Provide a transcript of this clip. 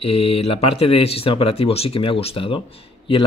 La parte de sistema operativo sí que me ha gustado. Y en la